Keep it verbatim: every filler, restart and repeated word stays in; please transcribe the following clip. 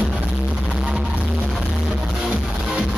(no speech)